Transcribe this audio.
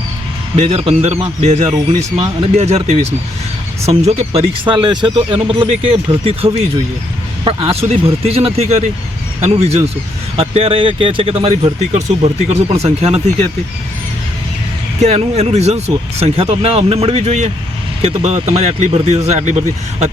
2015માં, 2019માં અને 2023માં. સમજો કે પરીક્ષા લે છે તો એનો મતલબ એ કે ભરતી થવી જોઈએ, પણ આજ સુધી ભરતી જ નથી કરી. એનું રીઝન શું? અત્યારે એ કહે છે કે તમારી ભરતી કરશું, ભરતી કરશું, પણ સંખ્યા નથી કહેતી કે એનું રીઝન શું? સંખ્યા તો અમને મળવી જોઈએ કે તો તમારી આટલી ભરતી થશે, આટલી ભરતી.